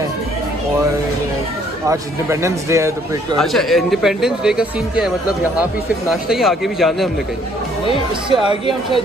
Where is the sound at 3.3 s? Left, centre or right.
Centre.